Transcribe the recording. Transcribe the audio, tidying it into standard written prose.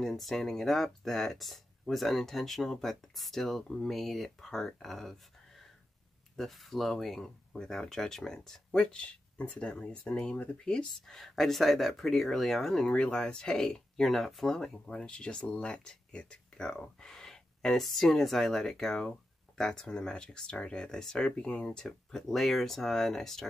And standing it up that was unintentional, but still made it part of the flowing without judgment, which incidentally is the name of the piece. I decided that pretty early on and realized, hey, you're not flowing. Why don't you just let it go? And as soon as I let it go, that's when the magic started. I started beginning to put layers on. I started